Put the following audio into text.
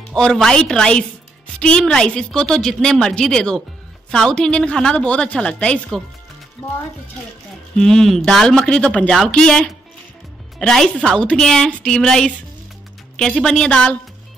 और white rice, steam rice, इसको तो जितने मर्जी दे दो। साउथ इंडियन खाना तो बहुत अच्छा लगता है इसको। बहुत अच्छा लगता है। दाल मखनी तो पंजाब की है, राइस साउथ के हैं, स्टीम राइस। कैसी बनी है दाल?